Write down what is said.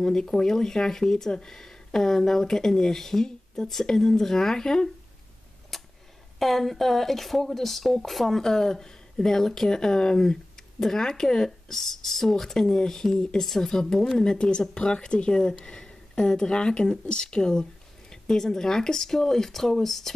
Want ik wil heel graag weten welke energie dat ze in hen dragen. En ik vroeg dus ook van welke drakensoort energie is er verbonden met deze prachtige drakenskull. Deze drakenskull heeft trouwens